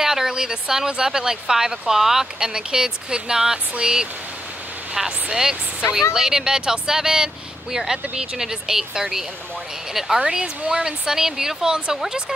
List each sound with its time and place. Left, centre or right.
0.0 s speech: centre
8.1 s speech: right
8.4 s speech: centre
10.2 s speech: right